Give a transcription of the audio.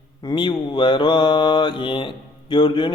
Min verai. Gördüğünüz.